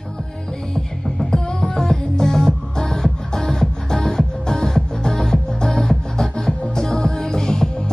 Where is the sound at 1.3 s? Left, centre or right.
Centre.